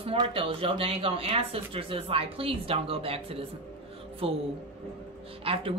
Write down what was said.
Muertos. Your dang on ancestors is like, please don't go back to this fool. After